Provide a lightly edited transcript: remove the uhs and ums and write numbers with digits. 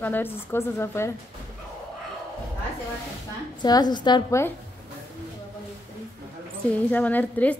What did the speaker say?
Van a ver sus cosas afuera. Ah, se va a asustar. Se va a asustar, pues. Sí, se va a poner triste.